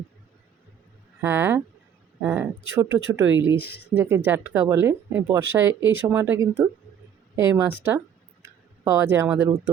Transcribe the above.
হ্যাঁ, ছোট ছোট ইলিশ, যাকে জাটকা বলে। এই বর্ষায় এই সময়টা কিন্তু এই মাছটা পাওয়া যায় আমাদের উত্তর।